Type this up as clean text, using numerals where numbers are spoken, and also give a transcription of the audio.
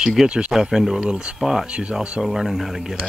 She gets herself into a little spot. She's also learning how to get